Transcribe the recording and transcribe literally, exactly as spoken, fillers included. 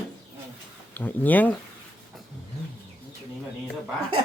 เอาเงี้ยง นี่แบบนี้เด้อป้า